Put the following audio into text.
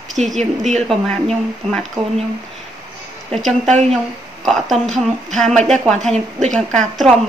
ព្យាយាមដៀលប្រមាថខ្ញុំប្រមាថកូនខ្ញុំដល់ចឹងទៅខ្ញុំក៏អត់តន់ថាម៉េចដែរគ្រាន់ថាខ្ញុំដូចខាងការទ្រាំ។